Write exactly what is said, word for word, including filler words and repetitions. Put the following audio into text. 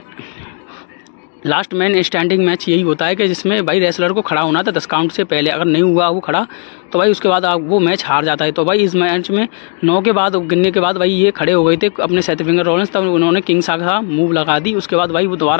Last man standing match यही होता है कि जिसमें भाई रेसलर को खड़ा होना था दस काउंट से पहले, अगर नहीं हुआ वो खड़ा तो भाई उसके बाद आप वो मैच हार जाता है। तो भाई इस मैच में नौ के बाद गिनने के बाद भाई ये खड़े हो गए थे अपने सेथ फिंगर रॉलिंस, तब उन्होंने किंग शाह का मूव लगा दी। उसके बाद भाई वो दोबारा।